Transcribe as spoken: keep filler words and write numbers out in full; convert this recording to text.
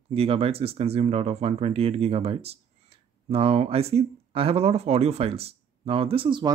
gigabytes is consumed out of one twenty-eight gigabytes. Now I see I have a lot of audio files. Now this is one.